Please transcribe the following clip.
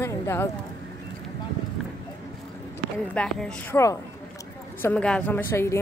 Hunting dog in the back of his truck. So, my guys, I'm gonna show you the